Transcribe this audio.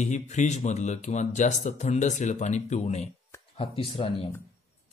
फ्रीजमधलं किंवा जास्त थंड असलेलं पाणी पिऊ नये. हा तिसरा नियम.